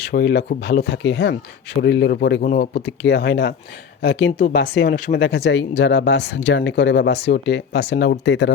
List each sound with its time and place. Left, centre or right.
0.0 s speech: left